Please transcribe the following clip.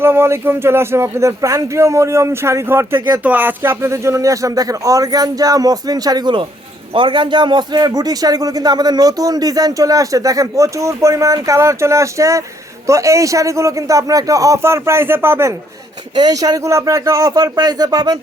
আসসালামু আলাইকুম, চলে আসলাম আপনাদের প্রাণপ্রিয় মরিয়ম শাড়ি ঘর থেকে। তো আজকে আপনাদের জন্য নিয়ে আসলাম দেখেন অর্গানজা মসলিন শাড়িগুলো, অর্গানজা মসলিনের বুটিক শাড়িগুলো কিন্তু আমাদের নতুন ডিজাইন চলে আসছে। দেখেন প্রচুর পরিমাণ কালার চলে আসছে। তো এই শাড়িগুলো কিন্তু আপনারা একটা অফার প্রাইসে পাবেন। এই শাড়িগুলো আপনারা একটা অফার প্রাইসে পাবেন।